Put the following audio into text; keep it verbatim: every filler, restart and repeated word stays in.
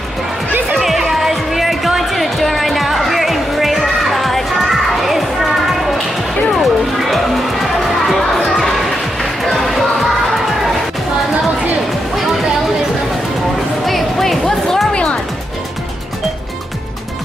Okay guys, we are going to the door right now. We are in Grey Wolf Lodge. It's so cool. Ew. Uh, level two. Wait, on the elevator level two. Wait, wait, what floor are we on?